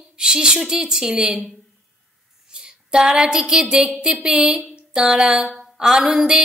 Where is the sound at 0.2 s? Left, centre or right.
Centre.